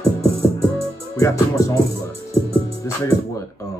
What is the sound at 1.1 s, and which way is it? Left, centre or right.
Speech, centre.